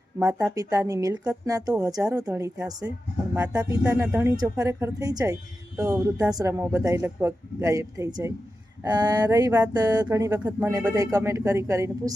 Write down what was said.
માતા પિતાની મિલકતના તો હજારો ધણી થશે, પણ માતા પિતાના ધણી જો ખરેખર થઈ જાય તો વૃદ્ધાશ્રમો બધાય લગભગ ગાયબ થઈ જાય. રહી વાત, ઘણી વખત મને બધાય કમેન્ટ કરી કરીને પૂછ.